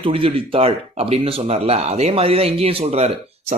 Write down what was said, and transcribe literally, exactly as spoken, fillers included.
துடிதுடித்தாள் அப்படின்னு சொன்னார்ல, அதே மாதிரிதான் இங்கேயும் சொல்றாரு.